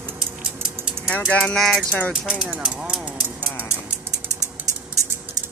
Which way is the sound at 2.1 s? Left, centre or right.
Centre.